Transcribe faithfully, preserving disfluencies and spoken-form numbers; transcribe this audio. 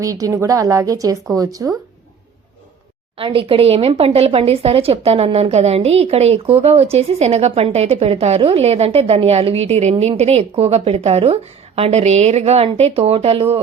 వీటిని కూడా అలాగే చేసుకోవచ్చు. అండ్ ఇక్కడ ఏమేం పంటలు పండిస్తారో చెప్తాను అన్నాను కదండి. ఇక్కడ ఎక్కువగా వచ్చేసి శనగ పంట అయితే పెడతారు, లేదంటే ధనియాలు, వీటి రెండింటినే ఎక్కువగా పెడతారు. అండ్ రేర్గా అంటే తోటలు.